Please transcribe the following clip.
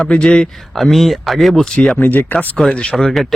আমি আগে বলছি, আপনি যে কাজ করেন, যে সরকারকে।